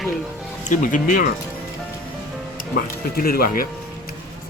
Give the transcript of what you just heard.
กินเหมือนกินเมี่ยงอะ มาไปกินเลยดีกว่าอย่างเงี้ย